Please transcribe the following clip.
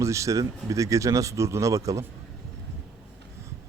İşlerin bir de gece nasıl durduğuna bakalım.